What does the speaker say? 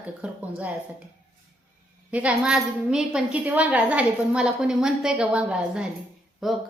खरकून जायसाठी. हे काय माझ मी पण किती वांगाळ झाली, पण मला कोणी म्हणतंय का वांगाळ झाली? हो.